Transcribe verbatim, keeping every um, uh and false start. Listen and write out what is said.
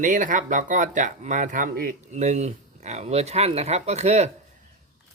นี้นะครับเราก็จะมาทำอีกหนึ่งเวอร์ชั่นนะครับก็คือ